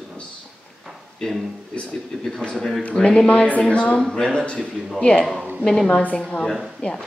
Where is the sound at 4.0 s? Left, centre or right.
Centre.